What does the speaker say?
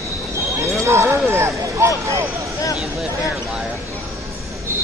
Never heard of them. And you live here, liar.